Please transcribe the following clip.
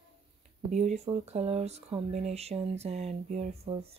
Beautiful colors, combinations and beautiful.